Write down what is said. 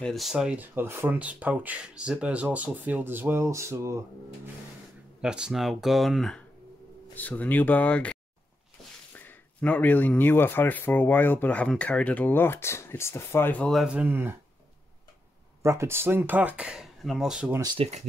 The side or the front pouch zipper is also filled as well, so that's now gone. So the new bag, not really new, I've had it for a while, but I haven't carried it a lot. It's the 511 Rapid Slingpack, and I'm also going to stick